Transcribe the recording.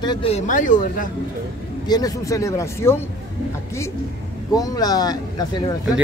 3 de mayo, ¿verdad? Tiene su celebración aquí con la celebración.